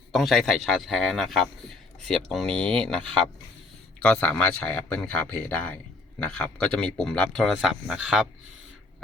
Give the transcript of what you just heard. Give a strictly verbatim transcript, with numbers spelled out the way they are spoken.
ต้องใช้สายชาร์จแท้นะครับ เสียบตรงนี้นะครับ ก็สามารถใช้ Apple CarPlay ได้นะครับ ก็จะมีปุ่มรับโทรศัพท์นะครับ